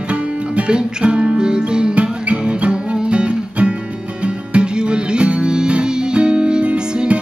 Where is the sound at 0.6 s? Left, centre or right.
Centre.